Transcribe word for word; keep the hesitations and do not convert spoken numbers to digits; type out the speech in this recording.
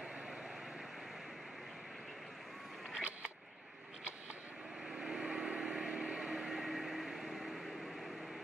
(no speech)